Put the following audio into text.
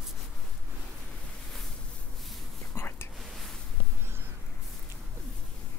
よく見て。